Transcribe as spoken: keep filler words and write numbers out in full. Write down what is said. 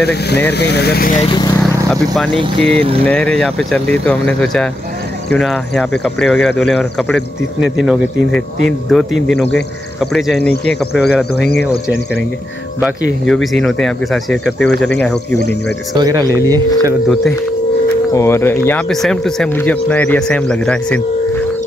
तक नहर कहीं नज़र नहीं आई थी, अभी पानी की नहर यहाँ पे चल रही है, तो हमने सोचा क्यों ना यहाँ पे कपड़े वगैरह धो लें। और कपड़े इतने दिन हो गए, तीन से तीन दो तीन दिन हो गए कपड़े चेंज नहीं किए, कपड़े वगैरह धोएंगे और चेंज करेंगे। बाकी जो भी सीन होते हैं आपके साथ शेयर करते हुए चलेंगे। I hope you will enjoy this. वगैरह ले लिए, चलो धोते। और यहाँ पे same to same मुझे अपना एरिया सेम लग रहा है सिंध।